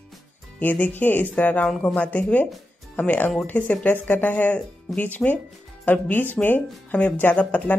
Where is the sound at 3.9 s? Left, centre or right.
Left.